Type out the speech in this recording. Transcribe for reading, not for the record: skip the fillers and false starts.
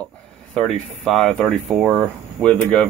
35, 34 with the